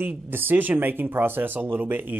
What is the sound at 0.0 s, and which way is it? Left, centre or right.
Speech, right.